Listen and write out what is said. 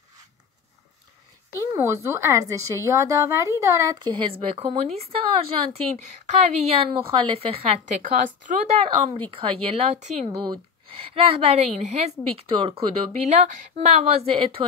این موضوع ارزش یادآوری دارد که حزب کمونیست آرژانتین قویاً مخالف خط کاسترو در آمریکای لاتین بود. رهبر این حزب، ویکتور کودوبیلا، مواضع.